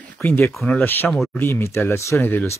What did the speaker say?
Quindi ecco, non lasciamo limite all'azione dello